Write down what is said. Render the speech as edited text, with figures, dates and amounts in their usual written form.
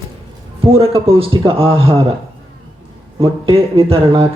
ಪೂರಕ ಪೌಷ್ಟಿಕ ಆಹಾರ, ಮೊಟ್ಟೆ ವಿತರಣಾ.